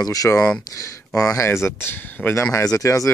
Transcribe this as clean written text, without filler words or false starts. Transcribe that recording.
Az USA a helyzet, vagy nem helyzetjelző,